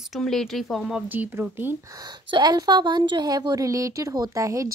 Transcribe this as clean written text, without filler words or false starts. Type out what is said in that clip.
Stimulatory form of G protein. So alpha 1 जो है वो रिलेटेड होता है।